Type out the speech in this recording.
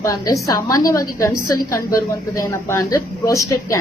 ಅಂದ್ರೆ ಸಾಮಾನ್ಯವಾಗಿ ಗಂಡಸರಲ್ಲಿ ಕಂಡು ಬರುವಂತದ್ದು ಏನಪ್ಪಾ ಅಂದ್ರೆ ಪ್ರೋಸ್ಟೇಟ್.